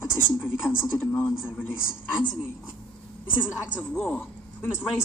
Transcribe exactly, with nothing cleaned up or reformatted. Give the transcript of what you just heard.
Petition the Privy Council to demand their release. Antony, this is an act of war. We must raise.